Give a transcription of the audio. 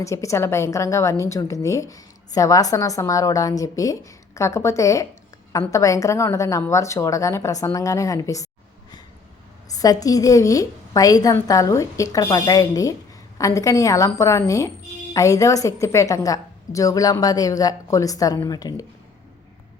చెప్పి చాలా భయంకరంగా వర్ణించి ఉంటుంది. శవాసన సమారూఢ అని చెప్పి. కాకపోతే అంత భయంకరంగా ఉండదండి అమ్మవారు, చూడగానే ప్రసన్నంగానే కనిపిస్తుంది. సతీదేవి పైదంతాలు ఇక్కడ పడ్డాయండి. అందుకని ఈ అలంపురాన్ని 5వ శక్తిపీఠంగా జోగులాంబాదేవిగా కొలుస్తారనమాట అండి.